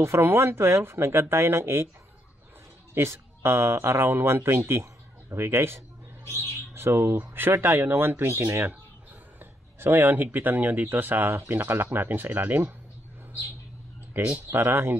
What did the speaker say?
From 112, nag-add tayo ng 8 is around 120. Okay guys? So, sure tayo na 120 na yan. So ngayon, higpitan nyo dito sa pinakalock natin sa ilalim. Okay, para hindi